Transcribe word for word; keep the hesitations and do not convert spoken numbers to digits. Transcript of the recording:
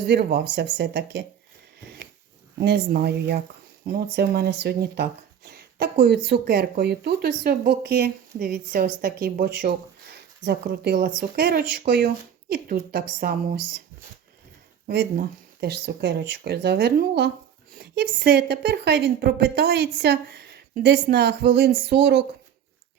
Розірвався все-таки. Не знаю як. Ну, це в мене сьогодні так. Такою цукеркою тут ось боки. Дивіться, ось такий бочок. Закрутила цукерочкою. І тут так само ось. Видно, теж цукерочкою завернула. І все. Тепер хай він пропитається десь на хвилин сорок.